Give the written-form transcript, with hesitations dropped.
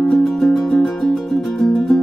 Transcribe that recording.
(no speech)